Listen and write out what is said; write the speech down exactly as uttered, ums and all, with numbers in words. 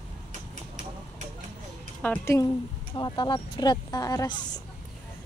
Loading alat-alat berat A R S.